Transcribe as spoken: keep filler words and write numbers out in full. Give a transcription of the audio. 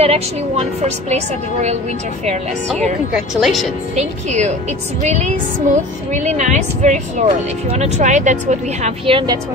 That actually won first place at the Royal Winter Fair last Oh, year. Congratulations. Thank you. It's really smooth, really nice, very floral. If you want to try it, that's what we have here, and that's what